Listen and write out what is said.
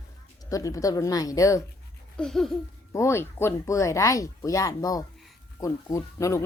ตดไปตดบนใหม่เด้อ โอ้ยก้นเปื่อยได้บ่ย่านบ่ ก้นกุดเนาะลูก.